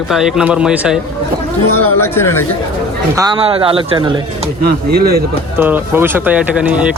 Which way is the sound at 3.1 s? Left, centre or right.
Centre.